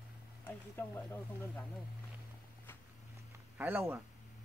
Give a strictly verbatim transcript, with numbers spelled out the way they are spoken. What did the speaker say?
Anh cứ trông vậy thôi, không đơn giản đâu. Hái lâu à?